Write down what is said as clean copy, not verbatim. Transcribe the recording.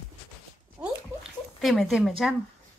ધીમે ધીમે જાન.